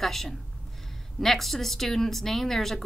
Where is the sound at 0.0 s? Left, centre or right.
Centre.